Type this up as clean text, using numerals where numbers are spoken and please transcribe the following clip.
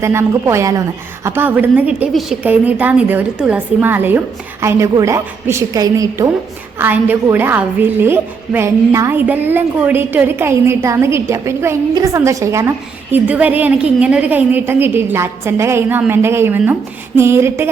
തന്നെ നമുക്ക് പോയാലോന്ന്. അപ്പോൾ അവിടുന്ന് കിട്ടിയ വിഷുക്കൈ നീട്ടാണിത്. ഒരു തുളസി മാലയും അതിന്റെ കൂടെ വിഷുക്കൈ നീട്ടും അതിന്റെ കൂടെ അവില്, വെണ്ണ ഇതെല്ലാം കൂടിയിട്ട് ഒരു കൈനീട്ടാന്ന് കിട്ടി. അപ്പോൾ എനിക്ക് ഭയങ്കര സന്തോഷമായി. കാരണം ഇതുവരെ എനിക്ക് ഇങ്ങനെ ഒരു കൈനീട്ടം കിട്ടിയിട്ടില്ല. അച്ഛന്റെ കയ്യിൽ നിന്നും അമ്മേന്റെ കയ്യിൽ നിന്നും നേരിട്ട്.